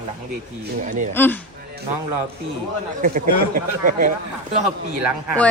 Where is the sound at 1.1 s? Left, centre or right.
Centre.